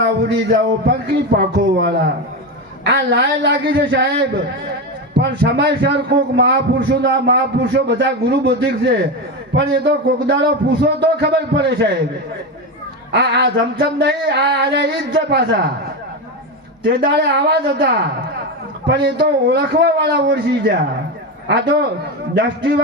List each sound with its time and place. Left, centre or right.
0.0 s a man's voice: right
13.1 s a man's voice: right
16.8 s a man's voice: right